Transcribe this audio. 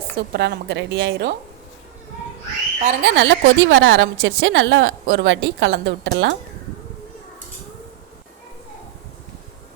சூப்பராக நமக்கு ரெடி ஆயிரும். பாருங்கள், நல்லா கொதி வர ஆரம்பிச்சிருச்சு. நல்லா ஒரு வாட்டி கலந்து விட்டுறலாம்.